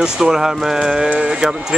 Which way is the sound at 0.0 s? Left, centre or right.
Centre.